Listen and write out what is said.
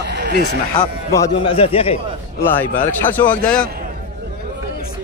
اللي نسمعها. Bon هادو معزات يا أخي، الله يبارك. شحال سوا هكذايا؟